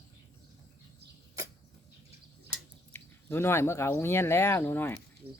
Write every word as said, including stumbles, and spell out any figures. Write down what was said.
หนูน้อยเมื่อเขาโรงเรียนแล้วหนูน้อย อืม